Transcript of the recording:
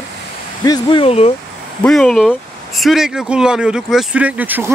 Biz bu yolu sürekli kullanıyorduk ve sürekli çukur.